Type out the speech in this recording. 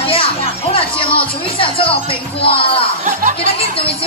我若穿吼，属于这做个变歌啦。今仔日就是。